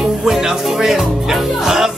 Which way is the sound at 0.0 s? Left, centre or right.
Centre.